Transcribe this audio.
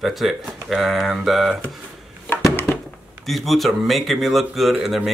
That's it. And these boots are making me look good, and they're